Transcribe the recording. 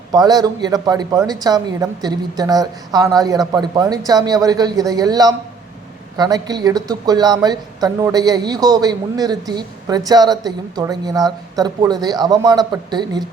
பலரும் எடப்பாடி பழனிசாமியிடம் தெரிவித்தனர். ஆனால் எடப்பாடி பழனிசாமி அவர்கள் இதையெல்லாம் கணக்கில் எடுத்துக்கொள்ளாமல் தன்னுடைய ஈகோவை முன்னிறுத்தி பிரச்சாரத்தையும் தொடங்கினார். தற்பொழுது அவமானப்பட்டு.